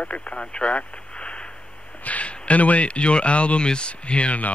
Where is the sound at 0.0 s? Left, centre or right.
Left.